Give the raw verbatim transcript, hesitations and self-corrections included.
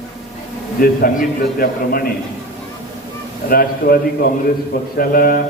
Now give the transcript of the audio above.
जे सांगितलं त्याप्रमाणे राष्ट्रवादी काँग्रेस पक्षाला.